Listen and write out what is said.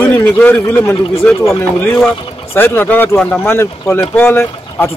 Ni Migori vile mandugu zetu wameuliwa. Sasa tunataka tuandamane polepole.